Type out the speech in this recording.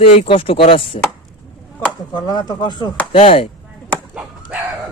এই কষ্ট করাচ্ছে। কত করলাম এত কষ্ট। তাই।